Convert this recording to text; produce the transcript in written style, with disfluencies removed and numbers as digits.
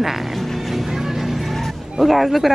Well, guys, look what